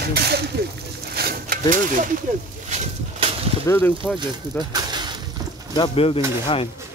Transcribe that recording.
Building. It's a building project with that building behind.